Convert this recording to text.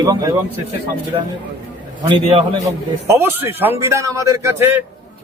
এবং শেষে সংবিধানের ধ্বনি দেওয়া হলো এবং অবশ্যই সংবিধান আমাদের কাছে।